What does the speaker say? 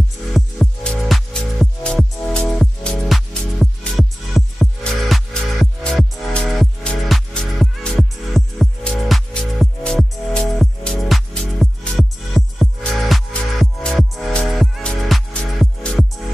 (no speech)